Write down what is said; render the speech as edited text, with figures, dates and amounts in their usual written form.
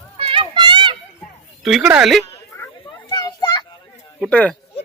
तू इकडे आली कुठं?